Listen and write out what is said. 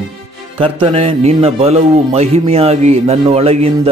ಕರ್ತನೆ, ನಿನ್ನ ಬಲವು ಮಹಿಮೆಯಾಗಿ ನನ್ನ ಒಳಗಿಂದ.